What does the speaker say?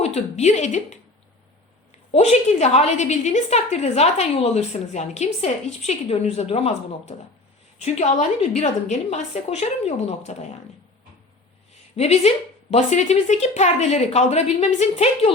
Boyutu bir edip o şekilde halledebildiğiniz takdirde zaten yol alırsınız yani. Kimse hiçbir şekilde önünüzde duramaz bu noktada. Çünkü Allah ne diyor? Bir adım gelin ben size koşarım diyor bu noktada yani. Ve bizim basiretimizdeki perdeleri kaldırabilmemizin tek yolu